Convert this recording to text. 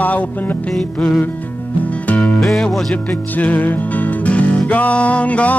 I opened the paper, there was your picture. Gone, gone.